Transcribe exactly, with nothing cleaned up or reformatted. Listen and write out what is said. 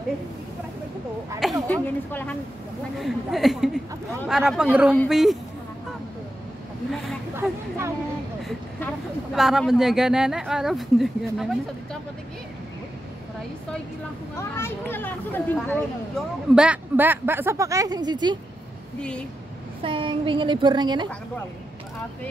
Ini sekolahan. Para pengerumpi. Para penjaga nenek, para penjaga nenek. Apa iso dicopot iki? Ora iso iki langsung. Ora iki langsung mending. Mbak, Mbak, Mbak sapa kae sing siji? Di Sing wingi libur nang kene? Gak kenal aku.